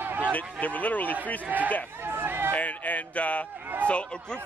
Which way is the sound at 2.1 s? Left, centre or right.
Right.